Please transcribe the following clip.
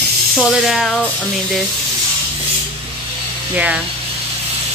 Toilet out. I mean this, yeah.